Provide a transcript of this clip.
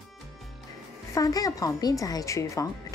飯廳嘅旁邊就係廚房。